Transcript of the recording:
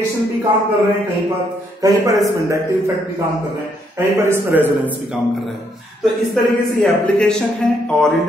भी काम कर रहे हैं, कहीं पर इसमें इंडक्टिव इफेक्ट भी काम कर रहे हैं, कहीं पर इसमें रेजोनेंस भी काम कर रहे हैं। तो इस तरीके से ये एप्लीकेशन है और।